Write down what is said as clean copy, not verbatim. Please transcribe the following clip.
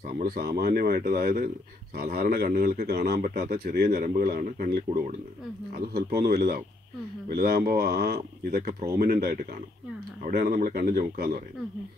നമ്മൾ സാമാന്യമായിട്ട്, അതായത് സാധാരണ കണ്ണുകൾക്ക് കാണാൻ പറ്റാത്ത ചെറിയ ഞരമ്പുകളാണ് കണ്ണിൽ കൂടെ ഓടുന്നത്. അത് സ്വല്പം ഒന്ന് വലുതാവും. വലുതാകുമ്പോൾ ആ ഇതൊക്കെ പ്രോമിനൻ്റ് ആയിട്ട് കാണും. അവിടെയാണ് നമ്മൾ കണ്ണ് ചുമക്കുക എന്ന് പറയുന്നത്.